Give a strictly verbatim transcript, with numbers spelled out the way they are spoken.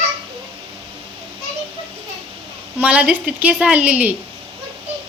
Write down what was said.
मला दिसतीत केस हल्लेली.